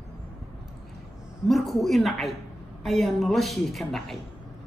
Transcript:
Markuu i nacay ayaa noloshii ka dhacay.